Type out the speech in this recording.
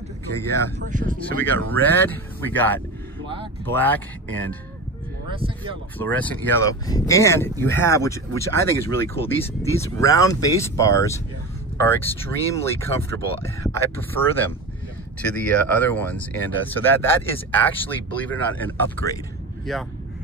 Okay, yeah. So we got red, we got black, and fluorescent yellow. Fluorescent yellow. And you have, which I think is really cool, these round base bars are extremely comfortable. I prefer them to the other ones. And so that is actually, believe it or not, an upgrade. Yeah.